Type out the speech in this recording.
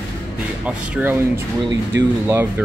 The Australians really do love their